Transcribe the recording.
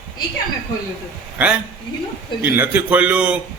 એ ક્યાં મેં ખોલ્યું હતું? હે? ઈ નહોતું ખોલ્યું. એ નથી ખોલ્યું.